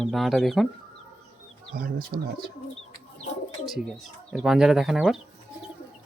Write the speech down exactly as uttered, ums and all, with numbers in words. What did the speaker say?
ডানাটা দেখুন। ভাইব্রেশন আছে। ঠিক আছে, এর পাঞ্জাটা দেখান একবার।